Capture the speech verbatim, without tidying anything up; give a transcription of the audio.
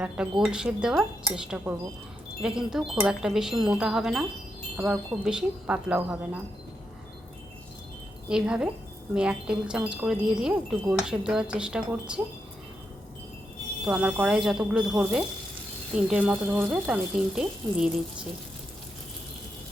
একটা গোল শেপ দেওয়ার চেষ্টা করব। এটা কিন্তু খুব একটা বেশি মোটা হবে না, আবার খুব বেশি পাতলাও হবে না। এইভাবে আমি এক টেবিল চামচ করে দিয়ে দিয়ে একটু গোল শেপ দেওয়ার চেষ্টা করছি। তো আমার কড়াই যতগুলো ধরবে, তিনটের মতো ধরবে, তো আমি তিনটে দিয়ে দিচ্ছি।